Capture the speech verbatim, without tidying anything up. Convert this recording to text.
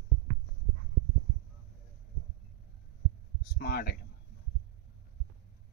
Smart item.